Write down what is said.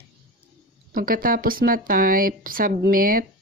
Pagkatapos ma-type, submit.